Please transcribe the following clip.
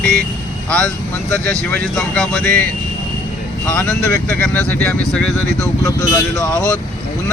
आज मंचरच्या शिवाजी चौकामध्ये हा आनंद व्यक्त करण्यासाठी आम्ही सगळेजण इथं उपलब्ध झालेलो आहोत. पुन्हा.